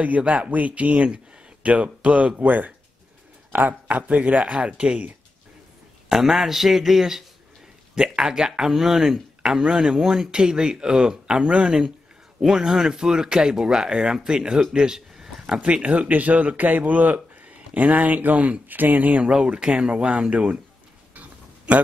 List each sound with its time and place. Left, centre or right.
0.3 s speech: right
6.0 s speech: centre
8.0 s speech: centre
12.4 s speech: centre
15.5 s speech: right
19.2 s speech: centre
21.1 s a sound: right